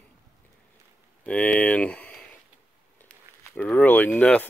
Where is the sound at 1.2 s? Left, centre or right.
Left.